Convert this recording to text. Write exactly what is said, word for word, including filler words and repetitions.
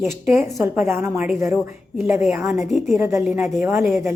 ಎಷ್ಟೇ ಸ್ವಲ್ಪ ದಾನ ಮಾಡಿದರೂ ಇಲ್ಲವೇ ಆ ನದಿ ತೀರದಲ್ಲಿನ ದೇವಾಲಯದಲ್ಲಿ.